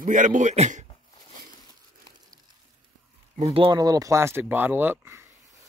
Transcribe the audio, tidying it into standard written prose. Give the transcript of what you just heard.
We gotta move it. We're blowing a little plastic bottle up.